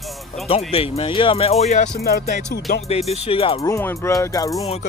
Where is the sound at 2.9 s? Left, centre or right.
Left.